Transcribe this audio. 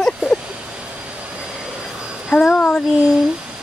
Hello, Olivine.